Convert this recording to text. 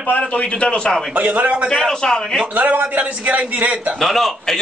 Para darle todito, ustedes lo saben. Oye, no le van a tirar. Ustedes lo saben, ¿eh? No le van a tirar ni siquiera indirecta. No, no. Ellos